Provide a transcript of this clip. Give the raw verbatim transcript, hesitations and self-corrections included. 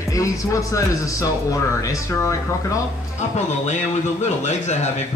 He's what's known as a saltwater or an estuarine crocodile. Up on the land with the little legs they have in.